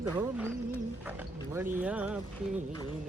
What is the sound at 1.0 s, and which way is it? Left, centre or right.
Speech, centre.